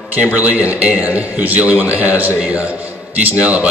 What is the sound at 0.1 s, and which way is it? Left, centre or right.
A man's voice, right.